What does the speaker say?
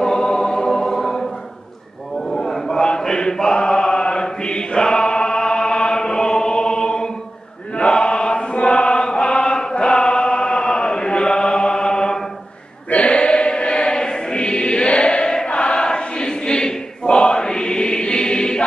Combatte il partigiano la sua battaglia. Tedeschi e fascisti fuori.